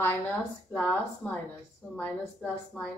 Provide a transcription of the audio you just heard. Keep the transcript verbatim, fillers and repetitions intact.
Minus plus minus, so minus plus minus.